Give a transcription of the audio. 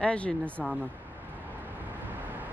Ez jî nizanim.